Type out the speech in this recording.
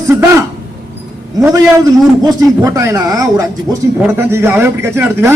தான். முதையாவது 100 போஸ்டிங் போட்டாங்கன்னா ஒரு 5 போஸ்டிங் போடத்தான் செய்வேன். அவன் எப்படி கட்சி நடத்துவேன்?